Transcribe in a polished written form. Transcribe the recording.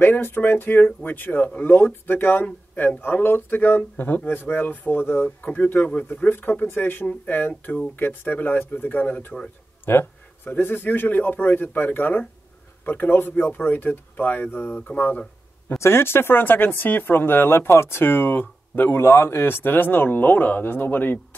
Main instrument here, which loads the gun and unloads the gun, and as well for the computer with the drift compensation and to get stabilized with the gun and the turret. Yeah. So this is usually operated by the gunner, but can also be operated by the commander. So a huge difference I can see from the Leopard to the Ulan is there is no loader. There's nobody